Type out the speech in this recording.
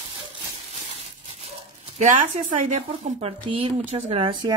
Gracias, Aide, por compartir. Muchas gracias.